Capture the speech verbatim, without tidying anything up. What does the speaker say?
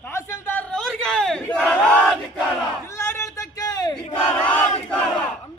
ತಹಸೀಲ್ದಾರ್ ಅವರಿಗೆ, ಜಿಲ್ಲಾಡಳಿತಕ್ಕೆ.